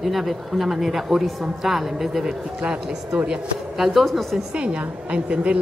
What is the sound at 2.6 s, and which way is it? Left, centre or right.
Speech, right.